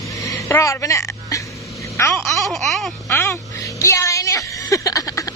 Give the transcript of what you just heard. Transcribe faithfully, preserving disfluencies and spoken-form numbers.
รอดปะเนี่ย เอาเอาเอาเอาเกียร์อะไรเนี่ย